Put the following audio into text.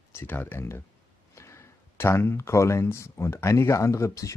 Zitat Ende. Tan, Collins und einige andere